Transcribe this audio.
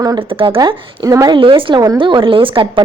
இருக்கணுன்றதுக்காக இந்த மாதிரி லேஸில் வந்து ஒரு லேஸ் கட்.